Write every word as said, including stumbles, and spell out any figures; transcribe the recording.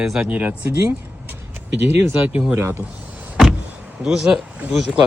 Задній ряд сидінь, підігрів заднього ряду. Дуже дуже класно.